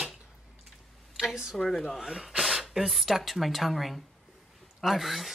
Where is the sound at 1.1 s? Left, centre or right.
Centre.